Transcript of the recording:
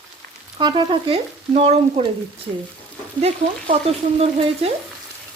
কাঁটাটাকে নরম করে দিচ্ছে। দেখুন কত সুন্দর হয়েছে।